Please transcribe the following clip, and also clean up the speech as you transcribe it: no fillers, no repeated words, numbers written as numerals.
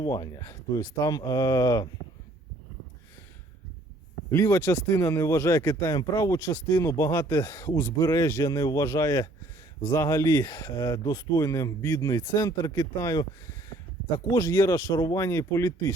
Тобто там ліва частина не вважає Китаєм праву частину, багате узбережжя не вважає взагалі достойним бідний центр Китаю. Також є розшарування і політичне.